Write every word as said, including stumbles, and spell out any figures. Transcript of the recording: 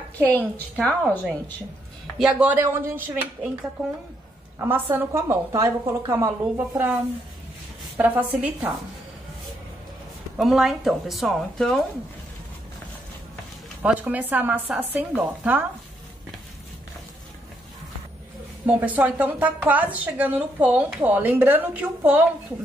Quente, tá, ó, gente? E agora é onde a gente vem, entra com... amassando com a mão, tá? Eu vou colocar uma luva pra, pra facilitar. Vamos lá, então, pessoal. Então, pode começar a amassar sem dó, tá? Bom, pessoal, então tá quase chegando no ponto, ó. Lembrando que o ponto,